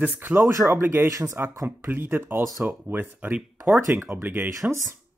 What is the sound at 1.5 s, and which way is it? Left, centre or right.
Speech, right.